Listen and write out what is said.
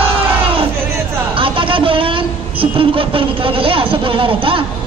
आता काय बोलणार? सुप्रीम कोर्ट पण विकलं गेले असं बोलणार आता?